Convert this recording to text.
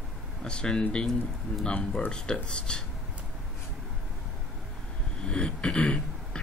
Ascending numbers test.